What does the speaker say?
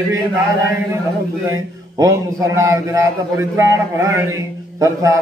नारायण नमोस्तुते। ओम शरणागतनाथ परित्राण परायणी।